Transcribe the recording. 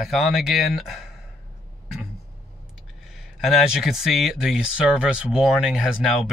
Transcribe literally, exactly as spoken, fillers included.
Back on again. And as you can see, the service warning has now been